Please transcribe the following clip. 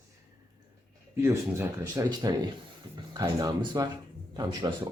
Biliyorsunuz arkadaşlar, iki tane kaynağımız var. Tam şurası.